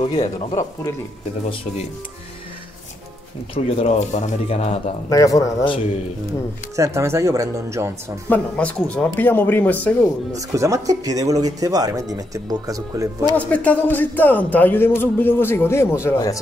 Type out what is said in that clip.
Lo chiedono, però pure lì, te posso dire. Un truglio di roba, un'americanata. Una cafonata, eh? Sì. Senta, mi sa io prendo un Johnson. Ma no, ma scusa, ma pigliamo primo e secondo. Scusa, ma te piede quello che ti pare, ma di mette bocca su quelle Ma ho aspettato così tanto, aiutiamo subito così, godemosela. Ragazzi,